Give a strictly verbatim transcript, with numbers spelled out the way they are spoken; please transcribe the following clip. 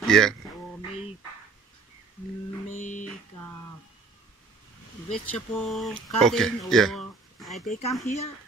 Yeah. Or make make uh, vegetable garden. Okay, yeah. Or uh, they come here.